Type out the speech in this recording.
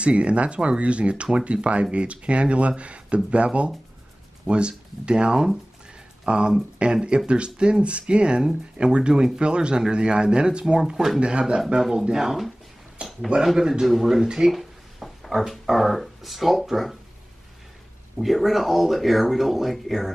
See, and that's why we're using a 25 gauge cannula. The bevel was down. And if there's thin skin and we're doing fillers under the eye, then it's more important to have that bevel down. What I'm going to do, we're going to take our Sculptra, we get rid of all the air. We don't like air.